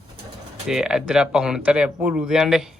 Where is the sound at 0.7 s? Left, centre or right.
Centre.